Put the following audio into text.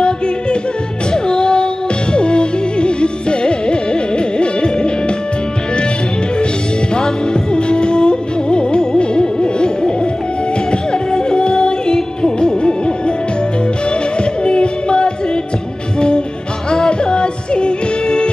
여기가 청풍일세. 단풍 갈아입고 님 맞을 청풍 아가씨.